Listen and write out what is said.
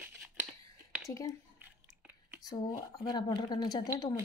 ठीक है। सो अगर आप ऑर्डर करना चाहते हैं तो मुझे।